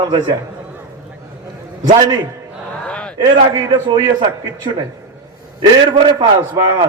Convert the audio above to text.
যাইছে যায়নি? এর আগে এটা সই আছে, কিচ্ছু নাই। এরপরে 5 মাস।